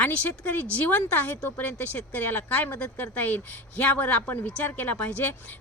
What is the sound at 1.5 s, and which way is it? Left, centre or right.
Speech, left.